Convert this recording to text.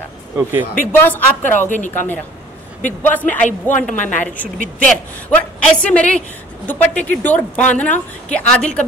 Okay. Big boss आप कराओगे निकाह मेरा। बिग बॉस में I want my marriage should be there. और ऐसे मेरे दुपट्टे की डोर बांधना कि आदिल कभी।